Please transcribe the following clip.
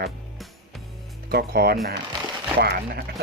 ก็ค้อนนะฮะขวานนะฮะ